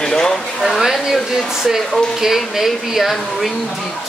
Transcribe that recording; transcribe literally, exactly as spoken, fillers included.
You know? And when you did say, okay, maybe I'm windy.